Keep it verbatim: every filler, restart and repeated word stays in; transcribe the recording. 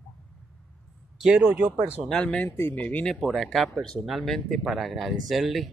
Quiero yo personalmente, y me vine por acá personalmente para agradecerle.